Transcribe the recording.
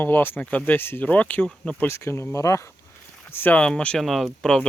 Власника 10 років на польських номерах. Ця машина, правда,